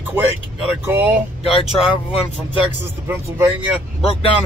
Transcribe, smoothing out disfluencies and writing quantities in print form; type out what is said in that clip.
Quick, got a call. Guy traveling from Texas to Pennsylvania. Broke down.